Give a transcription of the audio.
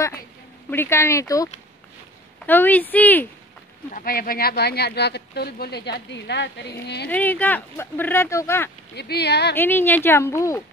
Belikan itu. Wisi. Tak payah banyak-banyak, dua ketul boleh jadilah teringin. Ini Kak, berat tuh Kak. Ya biar. Ininya jambu.